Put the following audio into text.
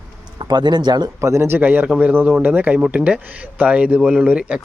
15 ആണ്. 15 കൈയിറക്കം വരുന്നത് കൊണ്ട് തന്നെ കൈമുട്ടിന്റെ താഴെ ഇതുപോലുള്ളൊരു.